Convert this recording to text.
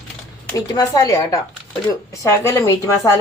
Meet മസാലയാണ് കേട്ടോ, ഒരു ശകലം മീറ്റ് മസാല.